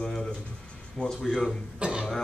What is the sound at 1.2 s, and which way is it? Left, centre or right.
Speech, centre.